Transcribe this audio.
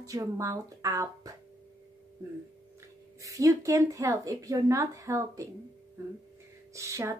Your mouth up. If you can't help, if you're not helping, shut